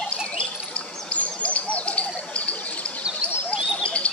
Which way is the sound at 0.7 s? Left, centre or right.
Left.